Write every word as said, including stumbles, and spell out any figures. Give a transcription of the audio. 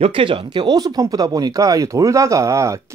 역회전, 오수 펌프다 보니까 돌다가.